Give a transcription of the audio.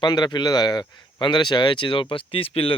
15 पिल्लं झाले, 15 शेळ्याची जवळपास 30 पिल्लं.